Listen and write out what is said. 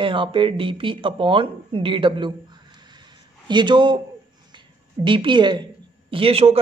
यहाँ पे dp upon dw। ये जो dp है ये शो।